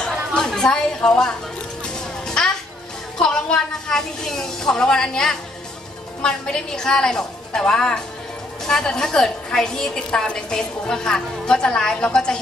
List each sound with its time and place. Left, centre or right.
0.0 s chatter: centre
1.9 s music: centre
3.2 s a woman's voice: centre